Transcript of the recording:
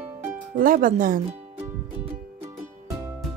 Lebanon.